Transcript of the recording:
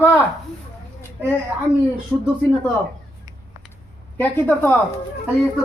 আমি শুদ্ধ চিনা তো। কে কি তোর তো? খালি একটু।